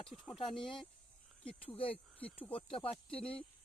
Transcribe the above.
লাঠি ঠোঁটা নিয়ে কিচ্ছু করতে পারছি নি।